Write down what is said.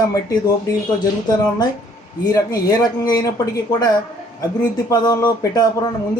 మట్టి దోపిడీలతో జరుగుతూనే ఉన్నాయి. ఏ రకంగా అయినప్పటికీ కూడా అభివృద్ధి పదంలో పిఠాపురాన్ని ముందుకు.